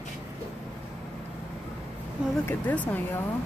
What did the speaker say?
Well, look at this one, y'all.